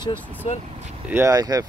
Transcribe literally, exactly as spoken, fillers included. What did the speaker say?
Shirts as well? Yeah, I have.